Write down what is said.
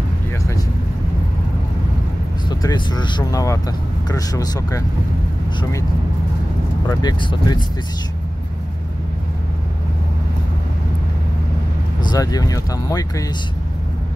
Ехать. 130 уже шумновато. Крыша высокая, шумит. Пробег 130 тысяч. Сзади у нее там мойка есть.